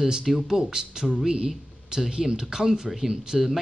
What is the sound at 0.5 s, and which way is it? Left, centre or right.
Speech, centre.